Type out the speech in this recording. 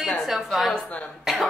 It's so fun. Show us them.